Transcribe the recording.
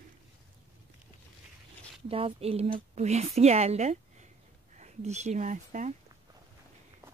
Biraz elime boyası geldi. Düşürmezsen.